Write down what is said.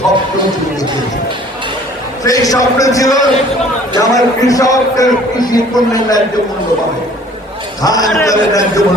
স্বপ্ন ছিল দেখিয়েছিল। সেই স্বপ্ন ছিল যে আমার কৃষক তার কৃষি পণ্যের ন্যায্য মূল্য পাবে, ধান চালের ন্যায্য মূল্য।